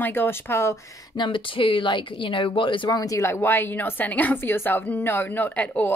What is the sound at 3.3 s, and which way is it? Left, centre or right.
Speech, left.